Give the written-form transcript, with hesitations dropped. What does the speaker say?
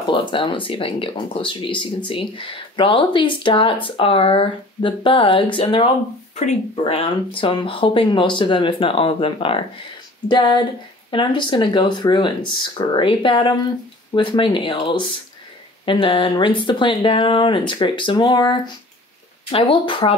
Couple of them. Let's see if I can get one closer to you so you can see. But all of these dots are the bugs, and they're all pretty brown, so I'm hoping most of them, if not all of them, are dead. And I'm just going to go through and scrape at them with my nails, and then rinse the plant down and scrape some more. I will probably